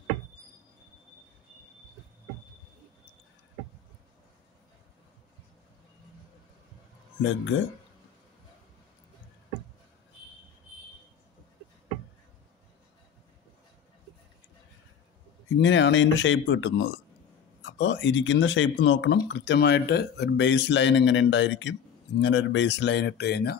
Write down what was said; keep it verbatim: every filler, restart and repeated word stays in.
Leg, ഇങ്ങനെയാണ് ഇതിന്റെ shape കിട്ടുന്നത്. അപ്പോൾ ഇരിക്കുന്ന ഷേപ്പ് നോക്കണം കൃത്യമായിട്ട്. ഒരു ബേസ് ലൈൻ ഇങ്ങനെ ഉണ്ടായിരിക്കും. ഇങ്ങനെ ഒരു ബേസ് ലൈൻ ഇട്ട് കഴിഞ്ഞാൽ.